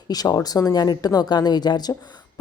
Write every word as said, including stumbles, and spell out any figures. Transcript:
ഈ ഷോർട്സ് ഒന്ന് ഞാൻ ഇട്ട് നോക്കാമെന്ന് വിചാരിച്ചു.